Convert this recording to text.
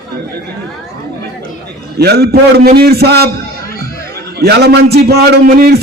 ఎల్పోడ్ Munir Saab, యలమంచిపాడు Munir.